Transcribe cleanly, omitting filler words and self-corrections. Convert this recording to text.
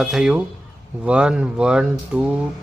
થયું 1 1 2.